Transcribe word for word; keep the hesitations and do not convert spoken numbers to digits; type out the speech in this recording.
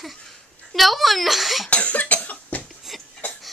No, I'm not.